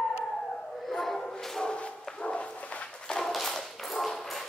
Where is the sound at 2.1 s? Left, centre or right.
Left.